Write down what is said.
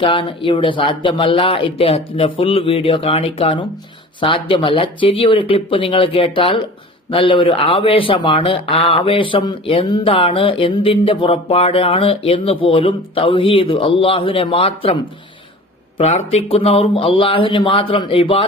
ഇവിടെ സാധ്യമല്ല. ഇദ്ദേഹത്തിന്റെ ഫുൾ വീഡിയോ കാണിക്കാനും സാധ്യമല്ല. ചെറിയൊരു ക്ലിപ്പ് നിങ്ങൾ കേട്ടാൽ നല്ല ഒരു ആവേശമാണ്. ആ ആവേശം എന്താണ്, എന്തിന്റെ പുറപ്പാടാണ് എന്ന് പോലും തൗഹീദ്, അള്ളാഹുവിനെ മാത്രം പ്രാർത്ഥിക്കുന്നവരും അള്ളാഹുവിനെ മാത്രം.